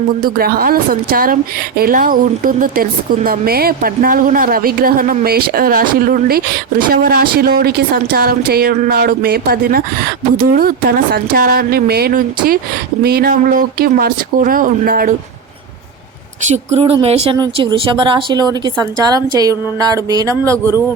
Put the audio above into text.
ముందు గ్రహాల సంచారం ఎలా ఉంటుందో తెలుసుకుందాం. మే 14న రవి గ్రహణం మేష రాశి నుండి వృషభ రాశిలోనికి సంచారం చేయనున్నాడు. మే 10న బుధుడు తన సంచారాన్ని మే నుంచి మీనంలోకి మార్చుకుని ఉన్నాడు. శుక్రుడు మేష నుంచి వృషభ రాశిలోనికి సంచారం చేయనున్నాడు. మీనంలో గురువు.